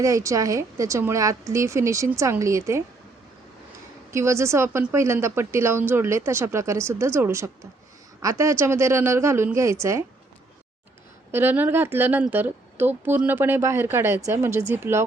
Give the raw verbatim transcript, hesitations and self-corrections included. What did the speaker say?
द्यायची आहे, त्याच्यामुळे आतली फिनिशिंग चांगली येते. किंवा जसं आपण पहिल्यांदा पट्टी लावून जोडले तशा प्रकारे सुद्धा जोडू शकता. आता ह्याच्यामध्ये रनर घालून घ्यायचा आहे. रनर घातल्यानंतर तो पूर्णपणे बाहेर काढायचा आहे, म्हणजे झिपलॉक.